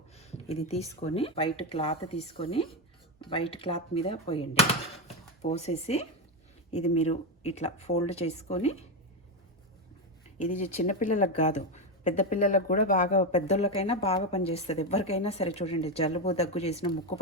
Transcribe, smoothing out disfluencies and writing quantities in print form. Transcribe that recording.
ఇది తీసుకొని white cloth తీసుకొని వైట్ క్లాత్ మీద పోయండి. పోసేసి ఇది మీరు ఇట్లా ఫోల్డ్ చేసుకొని, ఇది చిన్నపిల్లలకు కాదు పెద్ద పిల్లలకు కూడా బాగా, పెద్దోళ్ళకైనా బాగా పనిచేస్తుంది. ఎవరికైనా సరే చూడండి, జలుబు దగ్గు చేసిన ముక్కు.